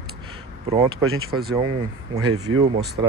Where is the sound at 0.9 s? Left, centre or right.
Right.